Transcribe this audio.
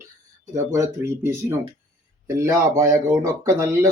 അതേപോലെ ത്രീ പീസിനും എല്ലാ അബായ ഗൗണും ഒക്കെ നല്ല.